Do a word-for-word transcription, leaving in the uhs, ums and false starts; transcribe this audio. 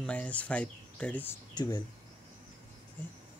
Minus five, that is twelve. Okay.